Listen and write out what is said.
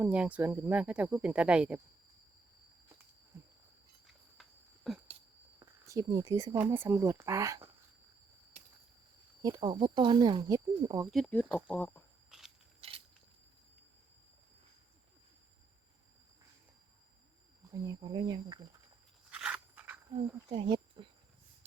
คนย่างสวนขึ้นมาเขาเจ้าคือเป็นตาไดแต่ คลิปนี้ถือซะว่ามาสำรวจป่า เห็ดออกบ่ต่อเนื่องเห็ดมันออกหยุดหยุดออกออก พ่อใหญ่ของเราย่างไปพุ่น เบิ่งเขาจะเห็ด